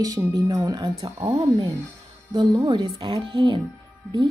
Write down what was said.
Be known unto all men. The Lord is at hand. Be